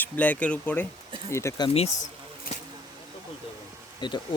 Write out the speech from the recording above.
ব্ল্যাকের উপরে এটা কামিজ, এটা।